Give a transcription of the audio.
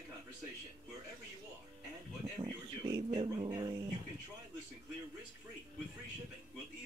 Conversation wherever you are and whatever you're doing. Baby And right now, boy. you can try Listen Clear risk-free with free shipping. We'll